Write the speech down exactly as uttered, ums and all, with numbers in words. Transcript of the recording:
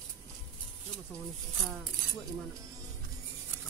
Coba songoni asa kuat imana.